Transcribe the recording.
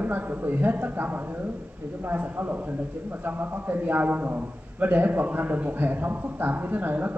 Chúng ta chuẩn bị hết tất cả mọi thứ thì chúng ta sẽ có lộ trình tài chính và trong đó có KPI luôn rồi. Và để vận hành được một hệ thống phức tạp như thế này nó.